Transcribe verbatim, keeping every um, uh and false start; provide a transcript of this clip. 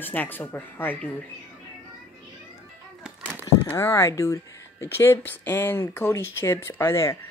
Snacks over. Alright, dude. Alright, dude. The chips and Cody's chips are there.